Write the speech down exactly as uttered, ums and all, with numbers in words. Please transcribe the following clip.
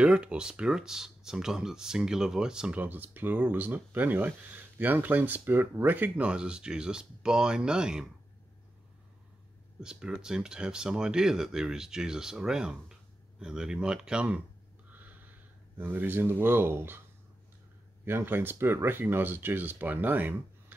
Or spirits, sometimes it's singular voice, sometimes it's plural, isn't it? But anyway, the unclean spirit recognizes Jesus by name. The spirit seems to have some idea that there is Jesus around and that he might come and that he's in the world. The unclean spirit recognizes Jesus by name.